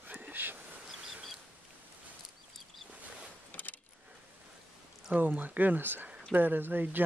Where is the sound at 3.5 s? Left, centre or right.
Left.